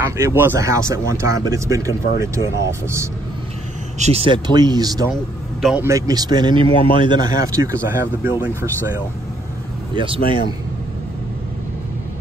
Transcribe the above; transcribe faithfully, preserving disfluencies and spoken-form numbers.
It was a house at one time, but it's been converted to an office. She said, please don't, don't make me spend any more money than I have to because I have the building for sale. Yes, ma'am.